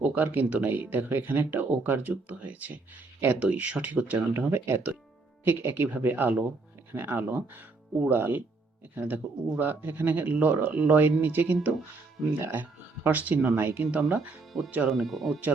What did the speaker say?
ওকার কিন্তু নাই, দেখো এখানে একটা ওকার যুক্ত হয়েছে, এতই, সঠিক উচ্চারণটা হবে এতই। ঠিক একইভাবে আলো, এখানে আলো, উড়াল, এখানে দেখো উড়া, এখানে লয়ের নিচে কিন্তু হর্ষ চিহ্ন নাই, কিন্তু আমরা উচ্চারণ